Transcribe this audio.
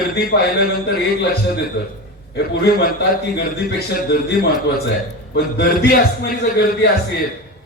गर्दी पाहिल्यानंतर एक लक्षात येतं, हे पूर्वी म्हणतात की गर्दीपेक्षा दर्दी महत्वाचं आहे, पण दर्दी असणारी जर गर्दी असेल.